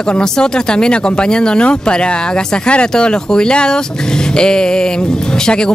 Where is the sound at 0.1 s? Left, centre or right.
Centre.